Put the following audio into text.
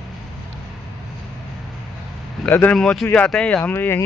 गर्दन मोचू जाते हैं, हम यहीं।